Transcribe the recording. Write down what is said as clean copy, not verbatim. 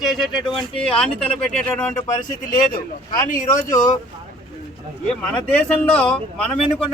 చేసేటటువంటి హాని తలపెట్టేటటువంటి పరిస్థితి లేదు. కానీ ఈరోజు మన దేశంలో మనం ఎన్నుకున్న.